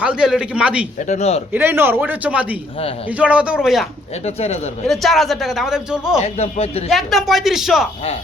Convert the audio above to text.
হালদিয়া এটা কি মাদি? এটা নর। এটাই নর, ওইটা হচ্ছে মাদি। হ্যাঁ। এই জোড়া কত করে ভাইয়া? এটা 4000 ভাই। এটা 4000 টাকা। দাম দাম চলবো? একদম 3500। একদম 3500। হ্যাঁ।